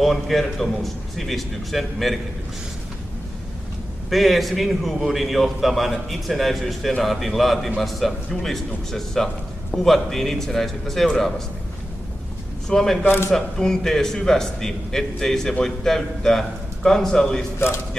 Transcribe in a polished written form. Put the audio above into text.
On kertomus sivistyksen merkityksestä. P. Svinhufvudin johtaman itsenäisyyssenaatin laatimassa julistuksessa kuvattiin itsenäisyyttä seuraavasti. Suomen kansa tuntee syvästi, ettei se voi täyttää kansallista.